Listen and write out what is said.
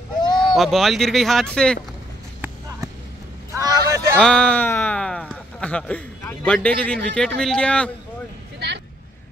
और बॉल गिर गई हाथ से। बर्थडे के दिन विकेट मिल गया।